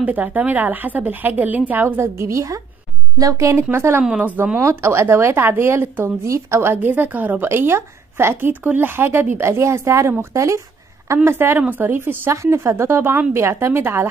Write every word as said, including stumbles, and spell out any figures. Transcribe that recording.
بتعتمد على حسب الحاجة اللي انت عاوزة تجيبيها، لو كانت مثلا منظمات أو أدوات عادية للتنظيف أو أجهزة كهربائية فأكيد كل حاجة بيبقى ليها سعر مختلف. اما سعر مصاريف الشحن فده طبعا بيعتمد على.